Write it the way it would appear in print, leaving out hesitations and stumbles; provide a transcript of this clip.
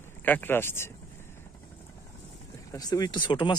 কাঁকড়া আসছে, কাঁকড়া আসছে, ওই একটু ছোট মাছ।